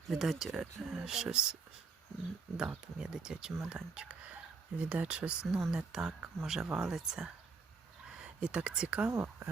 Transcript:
Видать, щось. Да, там є дитячий чемоданчик. Видать, щось, ну, не так, може, валиться. І так цікаво.